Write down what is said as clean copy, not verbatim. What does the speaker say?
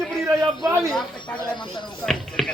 பாவி.